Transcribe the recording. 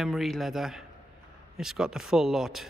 Memory leather. It's got the full lot.